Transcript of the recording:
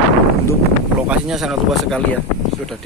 Untuk lokasinya sangat luas sekali ya, sudah.